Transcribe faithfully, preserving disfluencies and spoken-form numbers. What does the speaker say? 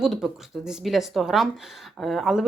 Буду використовувати десь біля ста грам, але